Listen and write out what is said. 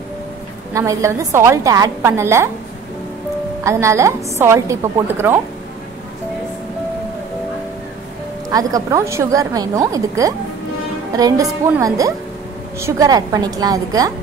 நம்ம இதில் வந்து சால்ட் ஆட் பண்ணலை, அதனால் சால்ட் இப்போ போட்டுக்கிறோம். அதுக்கப்புறம் சுகர் வேணும். இதுக்கு 2 ஸ்பூன் வந்து சுகர் ஆட் பண்ணிக்கலாம் இதுக்கு.